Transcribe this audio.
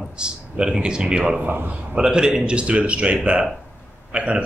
This, but I think it's going to be a lot of fun. But I put it in just to illustrate that I kind of